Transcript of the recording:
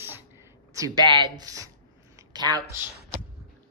Two beds, couch.